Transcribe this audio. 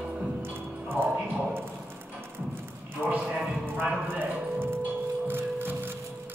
Of all people, you're standing right over there.